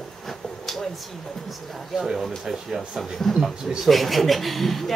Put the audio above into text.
我很气馁，就是啦。所以我们才需要圣灵的帮助。没错。